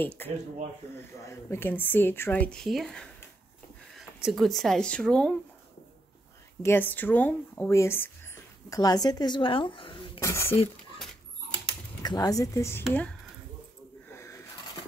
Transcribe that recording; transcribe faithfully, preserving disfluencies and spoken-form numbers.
Here's the washer and the dryer. We can see it right here. It's a good sized room, guest room with closet as well. You can see it. Closet is here.